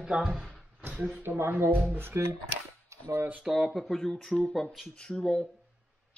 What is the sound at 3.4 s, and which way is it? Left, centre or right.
Speech, centre.